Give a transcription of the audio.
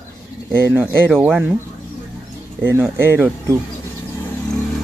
Eno L1, eno L2.